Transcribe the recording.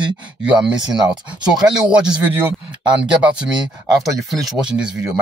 You are missing out. So kindly watch this video and get back to me after you finish watching this video.